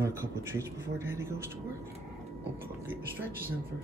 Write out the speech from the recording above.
Want a couple treats before Daddy goes to work? Okay, get your stretches in first.